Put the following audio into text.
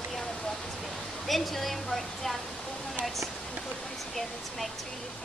On the block bit. Then Julian broke down all the notes and put them together to make two different.